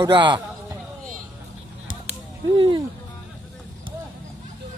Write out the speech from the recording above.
Udah.